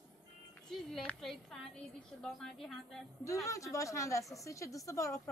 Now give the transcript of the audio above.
چیزی خیلی فهمیدی که با مردی همدست. دونم که باش همدست، چه دو سه بار.